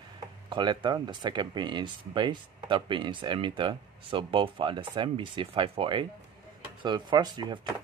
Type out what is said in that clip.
Collector, the second pin is base, third pin is emitter. So both are the same, BC548. So first you have to